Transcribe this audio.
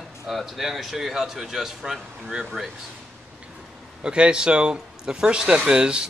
Today I'm going to show you how to adjust front and rear brakes. Okay, so the first step is